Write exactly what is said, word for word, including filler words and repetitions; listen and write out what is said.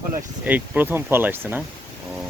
এই প্রথম ফল আসছে না? ও।